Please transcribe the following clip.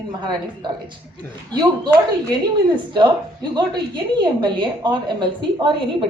In Maharani's College. You go to any minister, you go to any MLA or MLC or anybody.